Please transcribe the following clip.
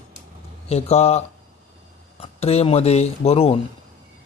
एका ट्रेमध्ये भरून.